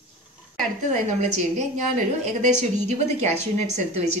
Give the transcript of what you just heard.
അടുത്തതായി നമ്മൾ ചെയ്യേണ്ടത്, ഞാനൊരു ഏകദേശം ഒരു 20 കാഷ്യൂ നട്ട്സ് എടുത്ത് വെച്ചിട്ടുണ്ട്.